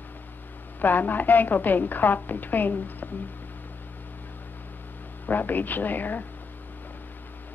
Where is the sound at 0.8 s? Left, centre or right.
Left.